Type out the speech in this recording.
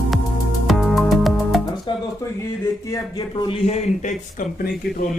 नमस्कार दोस्तों, ये देखिए अब ये ट्रॉली है, इंटेक्स कंपनी की ट्रॉली।